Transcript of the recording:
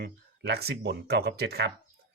หลัก 10 บน 9 กับ 7 ครับ